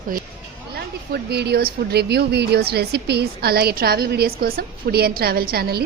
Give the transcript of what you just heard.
ఇలాంటి food videos, food review videos, recipes, అలాగే travel videos కోసం foodie and travel ఛానల్ని.